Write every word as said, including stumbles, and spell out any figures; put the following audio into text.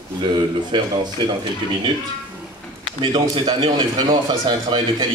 le, le faire danser dans quelques minutes. Mais donc cette année, on est vraiment face à un travail de qualité.